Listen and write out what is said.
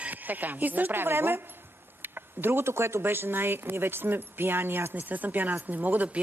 Така, и в същото време, другото, което беше ние вече сме пияни, аз не съм пияна, аз не мога да пия.